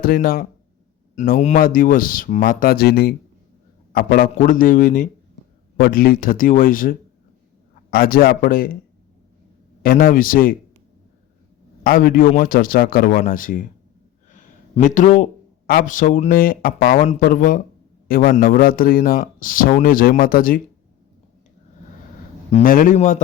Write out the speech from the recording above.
નવમા દિવસ માતાજીની, આપણા કુળદેવીની પડલી થતી હોય છે. આજે આપણે એના વિશે આ વિડીયોમાં ચર્ચા કરવાના છીએ. મિત્રો, આપ સૌને આ પાવન પર્વ એવા નવરાત્રિના સૌને જય માતાજી. મેલડી માતા.